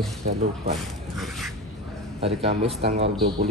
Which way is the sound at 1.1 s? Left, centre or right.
Centre.